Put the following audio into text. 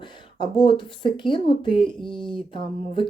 Або от все кинути і там.